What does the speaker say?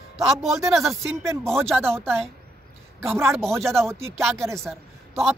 तो आप बोलते हैं ना सर सीन pen बहुत ज़्यादा होता है, घबराहट बहुत ज़्यादा होती है, क्या करें सर? तो आप